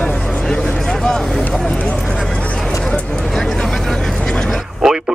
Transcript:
Ο